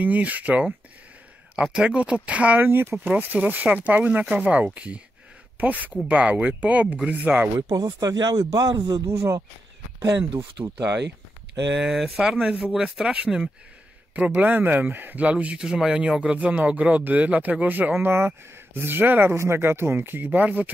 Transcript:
Niszczą, a tego totalnie po prostu rozszarpały na kawałki. Poskubały, poobgryzały, pozostawiały bardzo dużo pędów tutaj. Sarna jest w ogóle strasznym problemem dla ludzi, którzy mają nieogrodzone ogrody, dlatego że ona zżera różne gatunki i bardzo